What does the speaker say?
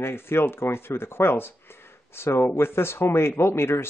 Magnetic field going through the coils. So with this homemade voltmeter,